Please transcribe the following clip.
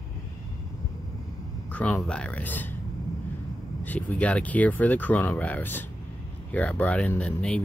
Coronavirus. See if we got a cure for the coronavirus. Here I brought in the Navy.